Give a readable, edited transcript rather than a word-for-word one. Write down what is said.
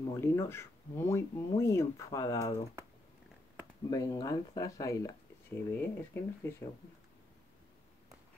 Molinos muy, muy enfadado. Venganza Saila. ¿Se ve? Es que no estoy segura.